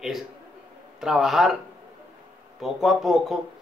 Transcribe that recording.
Es trabajar poco a poco.